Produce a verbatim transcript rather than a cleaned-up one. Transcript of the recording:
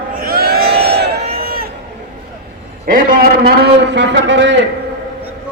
এবার মানুষ আশা করে।